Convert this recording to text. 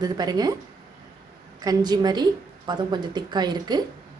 இது பாருங்கள், கஞ்சி மாதிரி பதம் கொஞ்சம் திக்காக இருக்குது.